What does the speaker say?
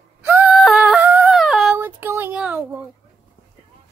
Ah, what's going on? Whoa.